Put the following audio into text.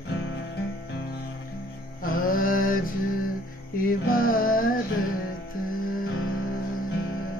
आज इबादत।